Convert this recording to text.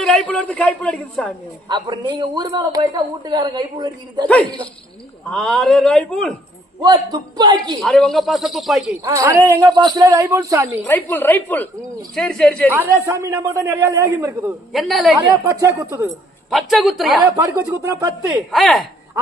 Rifle எடுத்து கைப்புள் அடிக்குது சாமி. அப்புறம் நீங்க ஊர் மேல போயிட்டா வீட்டுக்காரன் கைப்புள்ள அடிச்சுக்கிட்டு. ஆறு ரைபிள். ஓ, துப்பாக்கி. அரே உங்க பாச துப்பாக்கி. அரே எங்க பாஸ்ல ரைபிள் சாமி. Rifle rifle. சரி சரி சரி. அரே சாமி, நம்ம கிட்ட நிறைய லேகியம் இருக்குது. என்ன லேகியம்? அரே பச்சை குத்துது. பச்சை குத்துறியா? அரே படுக்க வச்சு குத்துனா 10. ஆ.